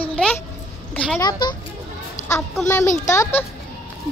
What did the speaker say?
रहे घर। अब आपको मैं मिलता हूँ।